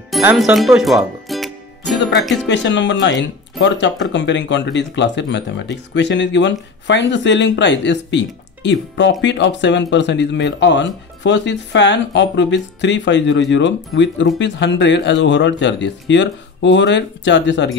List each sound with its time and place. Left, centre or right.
0.1 s music: centre
2.4 s speech: left